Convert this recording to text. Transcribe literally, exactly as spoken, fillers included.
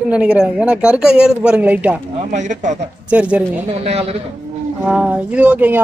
நினைக்கிறேன். ஏன்னா கருக்கா ஏறுது பாருங்க லைட்டா. ஆமா இருக்கும். அதான். சரி சரிங்க. ஒன்று ஒன்னே கால் இருக்கும். இது ஓகேங்க.